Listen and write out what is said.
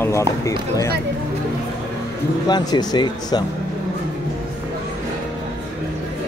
A lot of people here. Plenty of seats, so.